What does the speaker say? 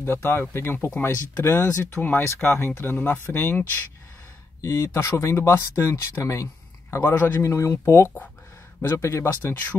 Tá? Eu peguei um pouco mais de trânsito, mais carro entrando na frente e tá chovendo bastante também. Agora já diminuiu um pouco, mas eu peguei bastante chuva.